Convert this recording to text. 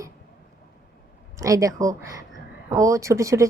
এই দেখো, ও ছুটে ছুটে।